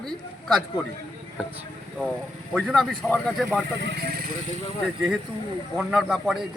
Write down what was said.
আমি কাজ করি। আচ্ছা। তো ওই জন্য আমি সবার কাছে বার্তা দিচ্ছি যে যেহেতু বন্যার ব্যাপারে।